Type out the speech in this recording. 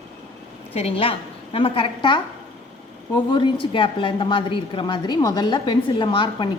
சரிங்களா? நம்ம கரெக்டாக ஒவ்வொரு இன்ச்சு கேப்பில் இந்த மாதிரி இருக்கிற மாதிரி முதல்ல பென்சிலில் மார்க் பண்ணி.